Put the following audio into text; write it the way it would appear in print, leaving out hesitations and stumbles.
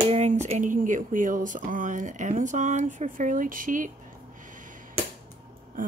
bearings, and you can get wheels on Amazon for fairly cheap.